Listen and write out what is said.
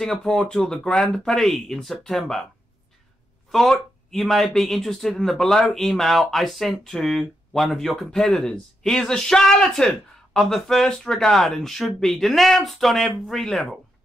Singapore till the Grand Prix in September. Thought you may be interested in the below email I sent to one of your competitors. He is a charlatan of the first regard and should be denounced on every level.